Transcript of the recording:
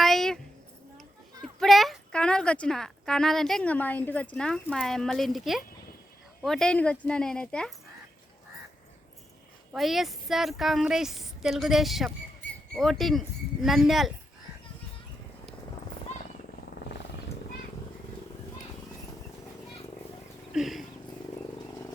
Hi, ఇప్పుడే కానాలకు వచ్చిన. కానాలంటే ఇంకా మా ఇంటికి వచ్చిన, మా అమ్మల ఇంటికి ఓటేయనికి వచ్చిన నేనైతే. వైఎస్ఆర్ కాంగ్రెస్ తెలుగుదేశం ఓటింగ్ నంద్యాల.